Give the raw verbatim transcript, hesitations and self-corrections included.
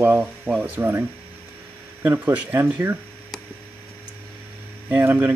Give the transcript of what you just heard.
While, while it's running. I'm gonna push end here, and I'm gonna